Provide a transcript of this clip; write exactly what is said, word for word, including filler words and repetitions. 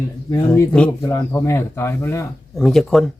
แม่มีแต่ลูกหลานพ่อแม่ก็ตายไปแล้ว มีจักคน